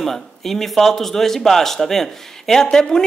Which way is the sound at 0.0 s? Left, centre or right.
Centre.